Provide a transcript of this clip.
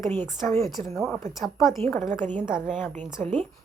கறி எக்ஸ்ட்ராவே வச்சுருந்தோம். அப்போ சப்பாத்தியும் கடலைக்கறியும் தர்றேன் அப்படின்னு சொல்லி.